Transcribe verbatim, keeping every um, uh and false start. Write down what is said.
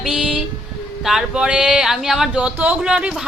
তারপরে আমি আমার যতগুলো।